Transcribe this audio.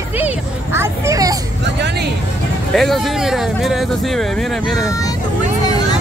Sí, así ve. Eso sí, mire, mire, eso sí, ve, mire, mire.